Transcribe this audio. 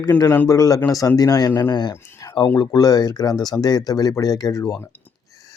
கேட்கின்ற நண்பர்கள் லக்ன சந்தினா என்னன்னு அவங்களுக்குள்ளே இருக்கிற அந்த சந்தேகத்தை வெளிப்படையாக கேட்டுடுவாங்க.